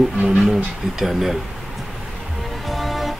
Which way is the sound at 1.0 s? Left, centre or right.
Centre.